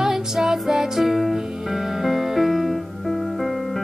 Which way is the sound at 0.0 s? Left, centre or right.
Centre.